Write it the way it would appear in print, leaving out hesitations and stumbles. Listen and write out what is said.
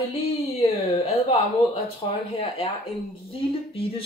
Jeg vil lige advare mod, at trøjen her er en lille bitte.